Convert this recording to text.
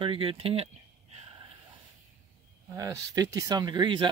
Pretty good tent. It's 50 some degrees.